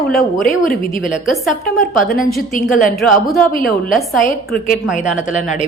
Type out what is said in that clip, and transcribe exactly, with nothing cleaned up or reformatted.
உள்ள ஒரே ஒரு விதிவிலக்கு செப்டம்பர் பதினஞ்சு திங்கள் அன்று அபுதாபியில உள்ள சையத் கிரிக்கெட் மைதானத்துல நடைபெறும்.